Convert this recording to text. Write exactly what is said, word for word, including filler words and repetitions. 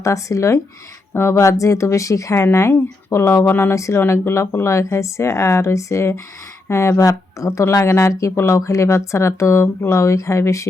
ছিলই, ভাত যেহেতু বেশি খায় নাই, পোলাও বানানো ছিল অনেকগুলো, পোলাও খাইছে। আর হইছে ভাত অত লাগে না আর কি, পোলাও খাইলে বাচ্চারা তো পোলাওই খায় বেশি।